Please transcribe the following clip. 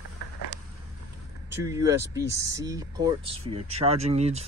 Two USB-C ports for your charging needs.